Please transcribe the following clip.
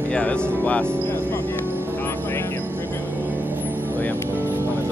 Yeah, this is a blast. Yeah, it's fun. Oh, thank you. William, fun as